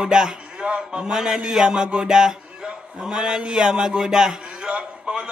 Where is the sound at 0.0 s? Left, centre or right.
Centre.